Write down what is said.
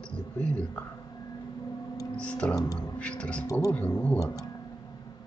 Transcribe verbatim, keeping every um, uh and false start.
Это не пыльник. Странно вообще-то расположен, ну ладно.